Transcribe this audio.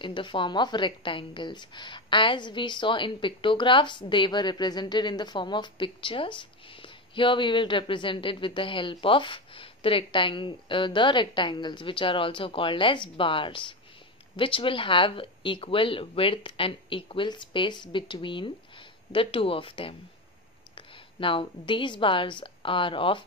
In the form of rectangles. As we saw in pictographs, they were represented in the form of pictures. Here we will represent it with the help of the rectangles, which are also called as bars, which will have equal width and equal space between the two of them. Now these bars are of